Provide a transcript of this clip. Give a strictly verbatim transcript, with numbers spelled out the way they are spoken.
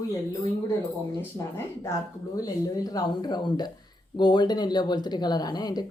യെല്ലോയും കൂടെയുള്ള കോമ്പിനേഷനാണ്. Dark ബ്ലൂവിൽ യെല്ലോയിൽ round round golden yellow പോലത്തെ ഒരു കളറാണ്. അതിന്റെ.